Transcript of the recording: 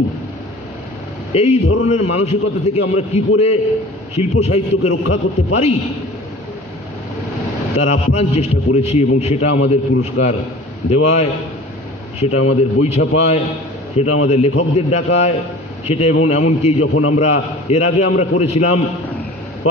এই ধরনের মানসিকতা থেকে আমরা কি করে শিল্প সাহিত্যকে রক্ষা করতে পারি তার আপ্রাণ চেষ্টা করেছি এবং সেটা আমাদের পুরস্কার দেওয়ায়, সেটা আমাদের বই ছাপায়, সেটা আমাদের লেখকদের ডাকায়, সেটা এবং এমনকি যখন আমরা এর আগে আমরা করেছিলাম।